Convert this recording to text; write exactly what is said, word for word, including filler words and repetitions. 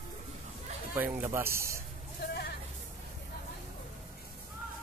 Ito pa yung labas.